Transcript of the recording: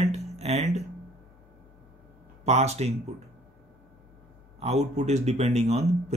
And past input. Output is depending on.